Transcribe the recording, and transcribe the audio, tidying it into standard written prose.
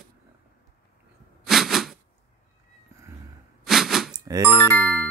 에이.